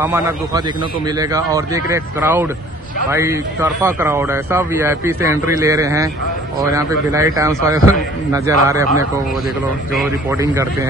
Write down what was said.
अमरनाथ गुफा देखने को मिलेगा। और देख रहे क्राउड भाई, तरफा क्राउड है, सब VIP से एंट्री ले रहे हैं। और यहाँ पे भिलाई टाइम्स वाले नजर आ रहे हैं अपने को, वो देख लो जो रिपोर्टिंग करते हैं।